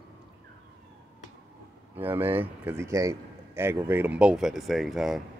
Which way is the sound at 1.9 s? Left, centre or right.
Centre.